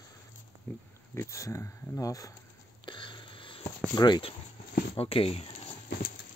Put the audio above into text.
It's enough. Great. Okay.